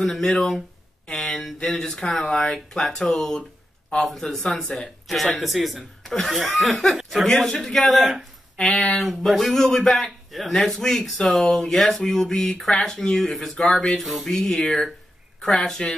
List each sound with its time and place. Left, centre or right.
0.0 s speech: centre
1.0 s a sound: left
1.4 s speech: centre
9.0 s speech: centre
14.2 s speech: centre